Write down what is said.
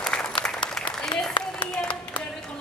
En este día de